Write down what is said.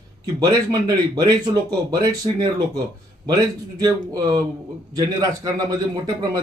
की बरेच मंडळी, बरेच लोक, बरेच सिनियर लोक, बरेच जे ज्यांनी राजकारणामध्ये मोठ्या प्रमाणात.